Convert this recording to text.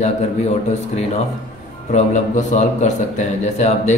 जाकर भी auto screen off problem को सॉल्व कर सकते हैं। जैसे आप देख।